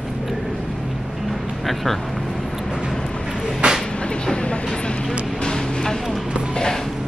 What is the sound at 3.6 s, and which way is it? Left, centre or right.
Vehicle, right.